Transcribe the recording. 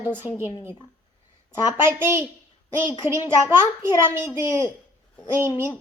생깁니다. 자, 빨대의 그림자가 피라미드의